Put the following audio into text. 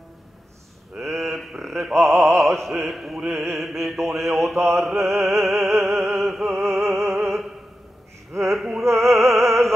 Ce breuvage pourrait me donner autant rêve, je pourrais.